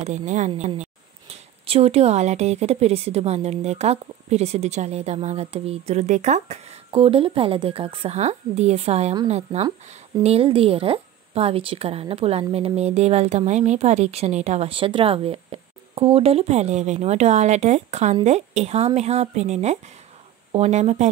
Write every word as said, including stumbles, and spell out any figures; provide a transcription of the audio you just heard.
දෙන්න යන්නේ. චූටි ඔයාලට ඒකට පිරිසිදු බඳුන් දෙකක්, පිරිසිදු ජලය දමාගත්ත වීදුරු දෙකක්, කූඩලු පැල දෙකක් සහ දියසායම් නැත්නම් නිල් දියර පාවිච්චි කරන්න පුළුවන්. මෙන්න මේ දේවල් තමයි මේ පරීක්ෂණයට අවශ්‍ය ද්‍රව්‍ය. කූඩලු පැලය වෙනුවට ඔයාලට කන්ද එහා මෙහා පෙනෙන ඕනෑම.